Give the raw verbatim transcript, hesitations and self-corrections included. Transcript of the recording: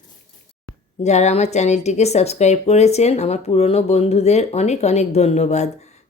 যারা আমার চ্যানেলটিকে সাবস্ক্রাইব করেছেন, আমার পুরনো বন্ধুদের অনেক অনেক ধন্যবাদ।